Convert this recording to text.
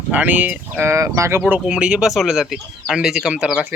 आणि मागं पुढं कोंबडी ही बसवलं जाते अंड्याची कमतरता असली.